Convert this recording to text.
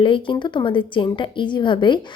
কিন্তু তোমাদের চেনটা ইজিভাবেই।